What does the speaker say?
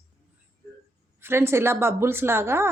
Friends, ఇలా bubbles లాగా.